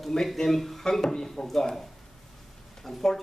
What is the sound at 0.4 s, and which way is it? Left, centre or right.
A man's voice, centre.